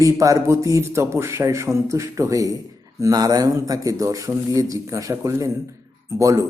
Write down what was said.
পার্বতীর তপস্যায় সন্তুষ্ট হয়ে নারায়ণ তাকে দর্শন দিয়ে জিজ্ঞাসা করলেন, বলো,